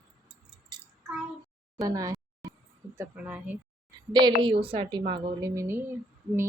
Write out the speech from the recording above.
पण आहे, इथं पण आहे. डेली यूजसाठी मागवली मी.